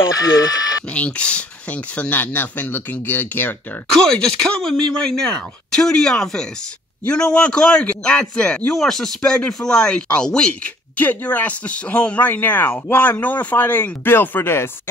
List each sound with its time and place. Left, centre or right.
0.1 s speech: left
0.9 s speech: centre
3.9 s a man's voice: centre; by 14.7 s left